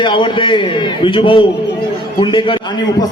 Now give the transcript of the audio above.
आवडते विजूभाऊ कुंडेकर आणि उपस्थित.